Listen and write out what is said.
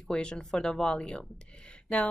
Equation for the volume. Now,